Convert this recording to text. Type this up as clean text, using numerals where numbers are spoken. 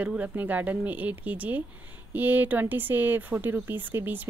ज़रूर अपने गार्डन में ऐड कीजिए। ये 20 से 40 रुपीज़ के बीच।